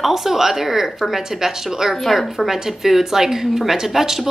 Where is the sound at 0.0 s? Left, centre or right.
Centre.